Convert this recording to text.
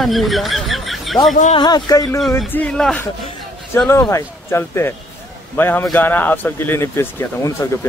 नीला तबाह कैलू जिला। चलो भाई चलते हैं भाई, हम गाना आप सबके लिए नहीं पेश किया था, उन सबके।